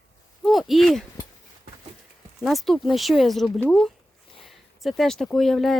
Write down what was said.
Ну і наступне, що я зроблю, це теж такою являє.